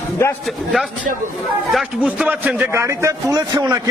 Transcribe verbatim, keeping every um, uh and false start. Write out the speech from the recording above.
Just just just বুঝতে পারছেন যে গাড়িতে তুলেছে ওনাকে।